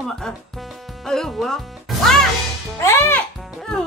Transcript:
아, 이거 뭐야? 아! 에!